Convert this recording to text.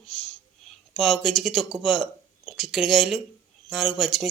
పావు కేజీకి తక్కువ చిక్కుడుకాయలు, 4 పచ్చిమిర్చి.